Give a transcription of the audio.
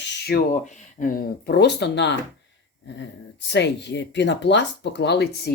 Що просто на цей пінопласт поклали ці.